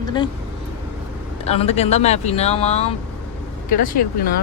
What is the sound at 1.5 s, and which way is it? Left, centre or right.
Speech, centre.